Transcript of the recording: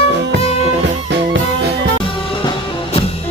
(no speech)